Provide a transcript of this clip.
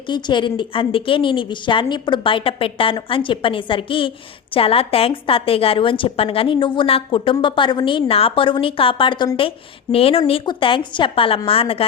చేరింది. అందుకే నేను ఈ విషయాన్ని ఇప్పుడు బయట పెట్టాను అని చెప్పనేసరికి చాలా thanks తాతయ్య గారు అని చెప్పాను. కానీ నువ్వు నా కుటుంబ పరువుని నా పరువుని కాపాడుతుంటే నేను నీకు thanks చెప్పాలమ్మా అనగా.